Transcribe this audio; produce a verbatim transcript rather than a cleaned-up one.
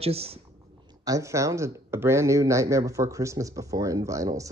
Just, I found a, a brand new Nightmare Before Christmas before in vinyl. So.